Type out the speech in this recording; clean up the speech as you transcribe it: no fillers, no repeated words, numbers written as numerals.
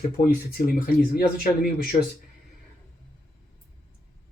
Повністю цілий механізм. Я, звичайно, міг би щось.